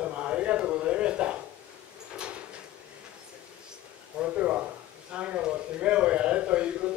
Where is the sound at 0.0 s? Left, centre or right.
Right.